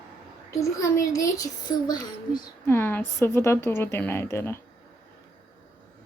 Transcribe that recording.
Duru xəmir deyil ki, sıvı xəmir. Hə, sıvı da duru deməkdir elə.